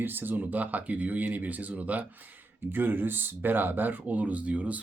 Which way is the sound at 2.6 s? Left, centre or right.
Right.